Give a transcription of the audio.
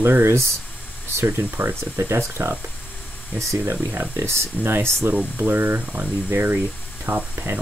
Blurs certain parts of the desktop. You see that we have this nice little blur on the very top panel.